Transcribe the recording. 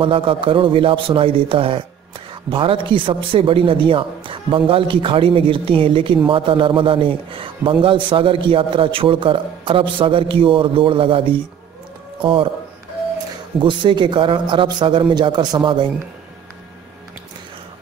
नर्मदा का करुण विलाप सुनाई देता है। भारत की सबसे बड़ी नदियां बंगाल की खाड़ी में गिरती हैं, लेकिन माता नर्मदा ने बंगाल सागर की यात्रा छोड़कर अरब सागर की ओर दौड़ लगा दी और गुस्से के कारण अरब सागर में जाकर समा गईं।